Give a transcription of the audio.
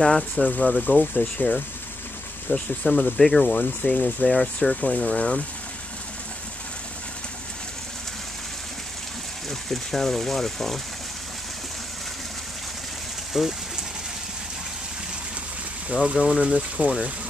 Shots of the goldfish here, especially some of the bigger ones, seeing as they are circling around. That's a good shot of the waterfall. Oop. They're all going in this corner.